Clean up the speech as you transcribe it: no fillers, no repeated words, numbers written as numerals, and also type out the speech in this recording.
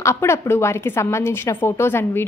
అప్పుడప్పుడు వారికి సంబంధించిన ఫొటోస్ అండ్